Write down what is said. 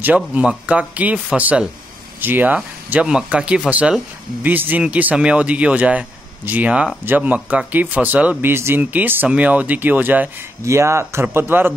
जब मक्का की फसल, जी हाँ, जब मक्का की फसल 20 दिन की समयावधि की हो जाए, जी हाँ, जब मक्का की फसल 20 दिन की समयावधि की हो जाए या खरपतवार।